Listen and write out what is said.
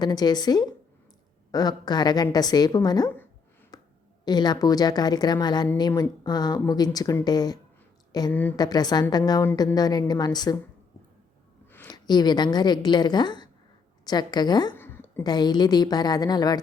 చేసి ఒక అరగంట సేపు మనం ఇలా పూజా కార్యక్రమాలన్నీ ముగించుకుంటే ఎంత ప్రశాంతంగా ఉంటుందోనండి మనసు. ఈ విధంగా రెగ్యులర్గా చక్కగా డైలీ దీపారాధన అలవాటు.